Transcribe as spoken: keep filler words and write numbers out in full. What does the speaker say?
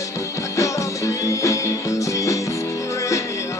I call the cream cheese graveyard.